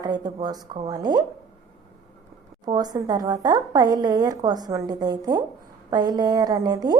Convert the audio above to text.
అయితే పోసుకోవాలి. పోసిన తర్వాత పై లేయర్ కోసం అండి, ఇదైతే పై లేయర్ అనేది.